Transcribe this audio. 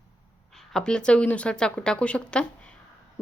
आपल्या चवीनुसार टाकू शकता.